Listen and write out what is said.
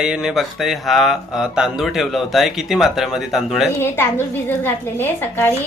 बघताय हा तांदूळ ठेवला होता. हे किती मात्रेमध्ये तांदूळ आहे? हे तांदूळ भिजत घातलेले सकाळी.